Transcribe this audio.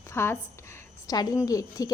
First starting gate থেকে।